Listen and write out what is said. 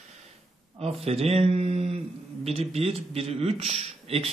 Aferin. Biri 1, biri 3. Eksi